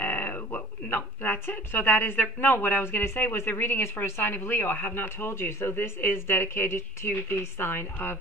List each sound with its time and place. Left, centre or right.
0.0 s speech: left